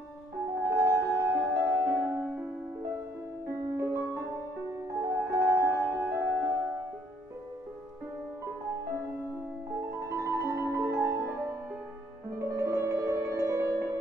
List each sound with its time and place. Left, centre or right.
0.6 s music: right
3.4 s music: right
9.8 s music: right
12.4 s music: right